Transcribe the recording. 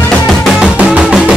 (no speech)